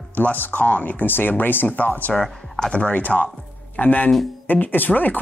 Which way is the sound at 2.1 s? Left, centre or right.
Centre.